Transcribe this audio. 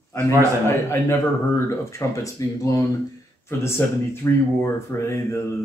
I mean, I never heard of trumpets being blown for the 73 war, for any of the